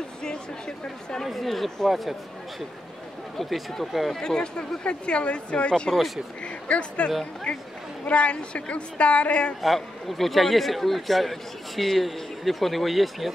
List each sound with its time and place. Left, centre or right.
0.2 s speech: left
1.2 s a man's voice: centre
3.3 s a man's voice: centre
4.2 s a woman's voice: left
5.9 s speech: centre
6.4 s a woman's voice: left
9.6 s a man's voice: centre